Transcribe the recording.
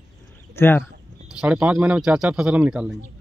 तैयार। तो 5.5 महीने में 4-4 फसल हम निकाल लेंगे।